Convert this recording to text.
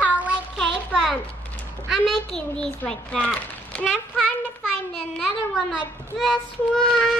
All okay, but I'm making these like that. And I'm trying to find another one like this one.